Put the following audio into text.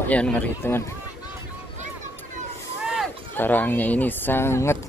Ya, ngeri teman. Karangnya ini sangat